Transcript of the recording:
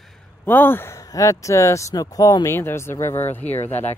Well, at Snoqualmie, there's the river here that